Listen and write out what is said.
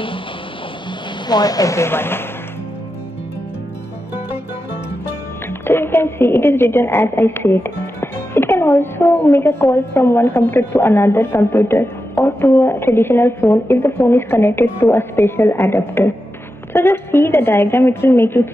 For everyone. So you can see it is written as I said. It can also make a call from one computer to another computer or to a traditional phone if the phone is connected to a special adapter. So just see the diagram, it will make you